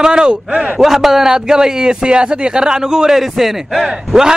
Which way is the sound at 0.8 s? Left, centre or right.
Centre.